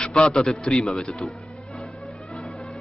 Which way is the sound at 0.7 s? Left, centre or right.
Left.